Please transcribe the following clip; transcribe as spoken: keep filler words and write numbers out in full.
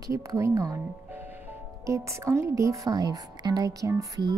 Keep going on. It's only day five and I can feel.